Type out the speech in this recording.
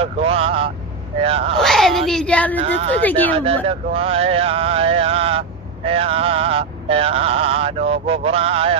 وين اللي جابته صدق يما؟ يا نوب.